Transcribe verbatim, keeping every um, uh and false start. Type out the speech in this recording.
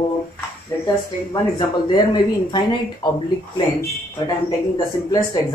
Let us take one example. There may be infinite oblique planes, but I am taking the simplest example.